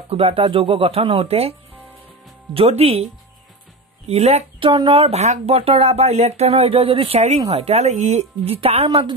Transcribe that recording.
কিবা এটা যৌগ গঠন হওঁতে যদি ইলেক্ট্ৰনৰ ভাগ বতৰা বা ইলেক্ট্ৰনৰ এইদৰে যদি শ্বেয়াৰিং হয়, তেতিয়াহ'লে তাৰ মাজত।